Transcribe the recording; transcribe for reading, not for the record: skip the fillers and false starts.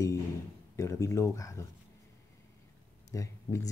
Thì đều là pin lô cả rồi. Đây, pin.